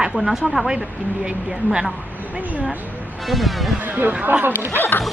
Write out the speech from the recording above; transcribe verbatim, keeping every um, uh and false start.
ลายคนเนาะชอบทักว่าแบบอินเดียอินเดียเหมือนหรอไม่เหมือน ก็เหมือนเดี๋ยวก็